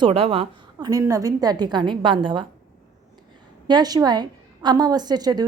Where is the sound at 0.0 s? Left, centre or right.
Right.